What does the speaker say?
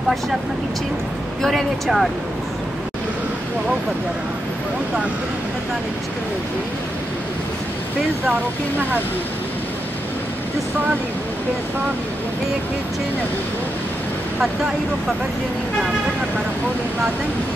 Başlatmak için göreve çağırıyoruz. Û ew vegera. Winda kirin, kes zanê çi kirine jî. Pênc zarokê me hebû. 2 salî bû, 5 salî bû, hê yek hê çênebû bû. Heta îro xeber jê nîne. Birine qereqolê madem kî.